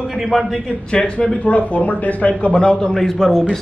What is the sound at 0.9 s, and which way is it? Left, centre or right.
Speech, left.